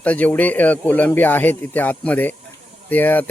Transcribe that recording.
आता जेवढे कोलंबी आहेत इथे आतमध्ये ते.